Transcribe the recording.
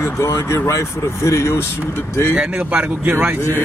Go and get right for the video shoot today. Yeah, nigga about to go get right, yeah.